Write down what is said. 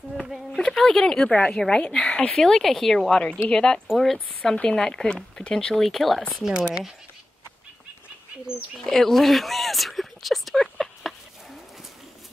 We could probably get an Uber out here, right? I feel like I hear water. Do you hear that? Or it's something that could potentially kill us. No way. It is. It literally is where we just were.